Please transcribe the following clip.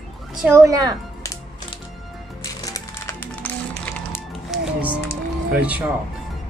Jonah. Is play shark.